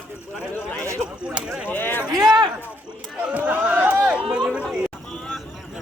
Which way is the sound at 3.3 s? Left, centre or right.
Right.